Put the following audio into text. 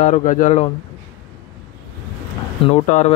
6 గజాలలో ఉంది. 160.